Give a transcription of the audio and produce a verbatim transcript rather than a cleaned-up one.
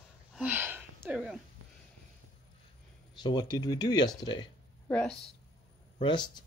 There we go. So what did we do yesterday? Rest. Rest.